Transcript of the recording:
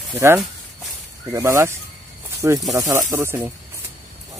Ya kan? Kita balas. Wih, makan salak terus ini.